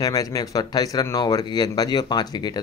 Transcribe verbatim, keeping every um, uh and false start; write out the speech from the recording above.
छह मैच में एक सौ अट्ठाईस रन, नौ ओवर की गेंदबाजी और पाँच विकेट है।